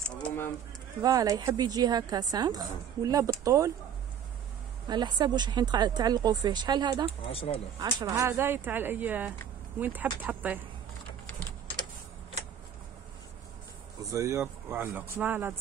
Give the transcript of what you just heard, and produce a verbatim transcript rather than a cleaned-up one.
Voilà، يحب يجي هكا simple ولا بالطول على حساب واش راح تعلقوا فيه. شحال هذا؟ عشرة آلاف. عشرة. هذا يتعلق وين تحب تحطيه. زير وعلق. Voilà.